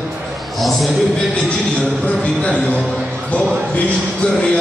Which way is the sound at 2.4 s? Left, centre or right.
Centre.